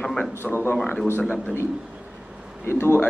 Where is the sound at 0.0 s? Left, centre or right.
Centre.